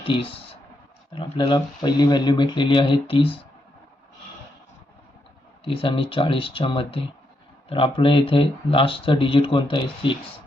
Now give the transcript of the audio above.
30. तर आपल्याला पहिली व्हॅल्यू भेटलेली आहे 30, 30 आणि 40च्या मध्ये. तर आपल्या इथे लास्टचं डिजिट कोणतं आहे? 6.